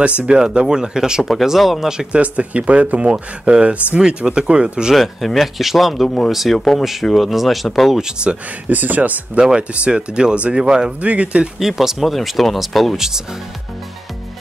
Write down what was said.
Она себя довольно хорошо показала в наших тестах, и поэтому смыть вот такой вот уже мягкий шлам, думаю, с ее помощью однозначно получится. И сейчас давайте все это дело заливаем в двигатель и посмотрим, что у нас получится.